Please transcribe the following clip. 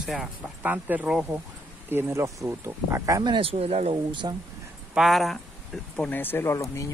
O sea, bastante rojo tiene los frutos. Acá en Venezuela lo usan para ponérselo a los niños.